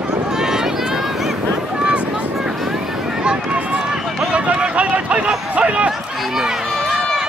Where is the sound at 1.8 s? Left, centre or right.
Right.